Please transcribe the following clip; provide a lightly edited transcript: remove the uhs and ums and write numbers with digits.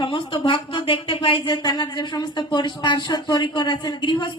সমস্ত ভক্ত দেখতে পাই যে তার যে সমস্ত পার্শ্বদ পরিকর আছেন, গৃহস্থ।